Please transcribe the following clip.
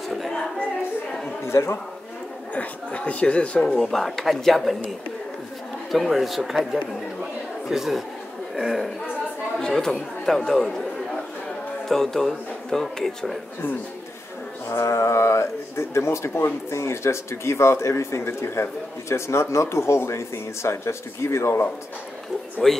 出来。你再说。学生说我把看家本领，中国人说看家本领的嘛，就是竹筒倒豆子，都给出来了。 The most important thing is just to give out everything that you have. It's just not to hold anything inside, just to give it all out. 我。